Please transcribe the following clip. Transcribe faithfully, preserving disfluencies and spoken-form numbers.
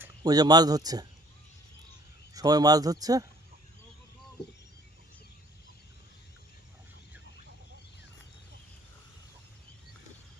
ওই যে মাছ ধরছে, সবাই মাছ ধরছে।